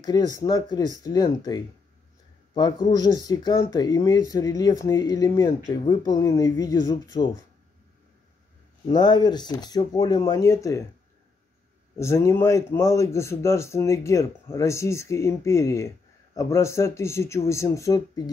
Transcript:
Крест-накрест лентой. По окружности канта имеются рельефные элементы, выполненные в виде зубцов. На аверсе все поле монеты занимает малый государственный герб Российской империи образца 1850.